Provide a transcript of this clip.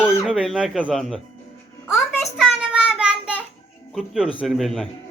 Oyunu Belinay kazandı. 15 tane var bende. Kutluyoruz seni Belinay.